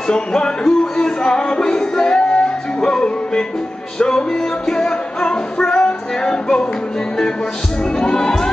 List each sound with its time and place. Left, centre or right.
0.1 s music: centre
8.0 s music: centre